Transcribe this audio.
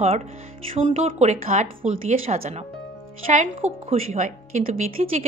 ঘর সুন্দর করে খাট ফুল দিয়ে সাজানো। সায়ন খুব খুশি হয়, কিন্তু বিথি জিজ্ঞেস।